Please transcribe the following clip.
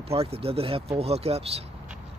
Park that doesn't have full hookups.